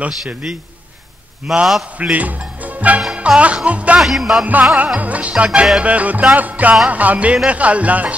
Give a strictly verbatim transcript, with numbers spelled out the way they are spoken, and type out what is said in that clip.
לא שלי, מפליא. אך עובדה היא ממש, הגבר הוא דווקא המין החלש.